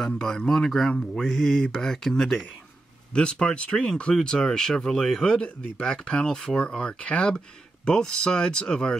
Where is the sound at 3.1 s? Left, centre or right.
Left.